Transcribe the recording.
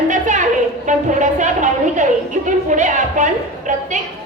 आनंदाचा आहे, पण थोडासा भावनिकही. इथून पुढे आपण प्रत्येक.